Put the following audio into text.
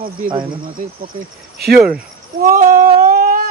Sure.